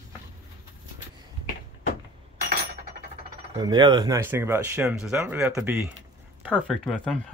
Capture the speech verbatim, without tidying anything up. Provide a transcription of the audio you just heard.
And the other nice thing about shims is I don't really have to be perfect with them.